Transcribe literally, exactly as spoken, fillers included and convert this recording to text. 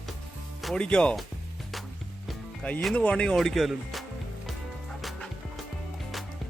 ഓടിക്കോ, കയ്യിൽ നിന്ന് പോകണമെങ്കിൽ ഓടിക്കോ.